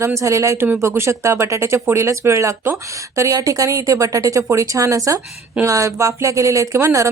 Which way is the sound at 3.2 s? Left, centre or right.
Right.